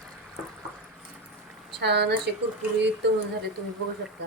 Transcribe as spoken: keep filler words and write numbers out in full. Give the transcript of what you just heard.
छान असे कुरकुरीत तळून झाले, तुम्ही बघू शकता.